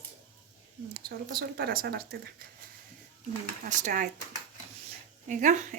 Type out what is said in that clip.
ಸ್ವಲ್ಪ ಸ್ವಲ್ಪ ರಸ ಬರ್ತಿದೆ. ಅಷ್ಟೇ ಆಯಿತು. ಈಗ.